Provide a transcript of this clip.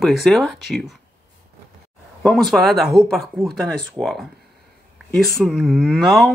Preservativo. Vamos falar da roupa curta na escola. Isso não